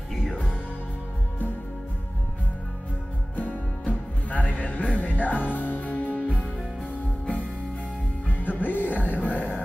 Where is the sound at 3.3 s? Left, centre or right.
Left.